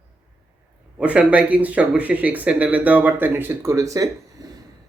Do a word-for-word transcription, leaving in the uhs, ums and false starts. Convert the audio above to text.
Ocean Vikings সর্বশেষ x হ্যান্ডেলে দেওয়া বার্তায় নিশ্চিত করেছে।